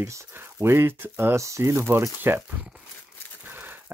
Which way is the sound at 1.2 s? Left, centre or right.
Right.